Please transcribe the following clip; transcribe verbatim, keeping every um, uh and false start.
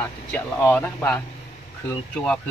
ត្រជាក់ល្អណាស់បាទគ្រឿងជ័រ។